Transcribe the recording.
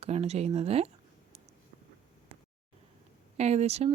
ചെയ്യുന്നത്. ഏകദേശം.